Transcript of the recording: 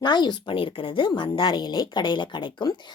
நான் யூஸ் பண்ணியிருக்கிறது மந்தார இலை, கடையில் கிடைக்கும்.